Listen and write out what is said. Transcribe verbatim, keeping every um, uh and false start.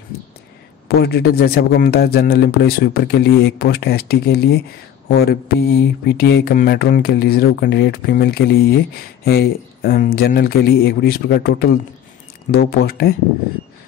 Post detail जैसे आपको बताया, general employ sweeper के लिए एक पोस्ट है एस टी के लिए, और P P T I cum matron के reserve candidate female के लिए ये जनरल के लिए एक। इस प्रकार टोटल दो पोस्ट है।